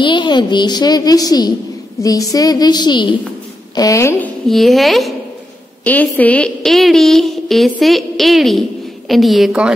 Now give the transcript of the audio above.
ये है री से ऋषि, री से ऋषि। एंड ये है ए से एड़ी, ए से एड़ी। एंड ये कौन?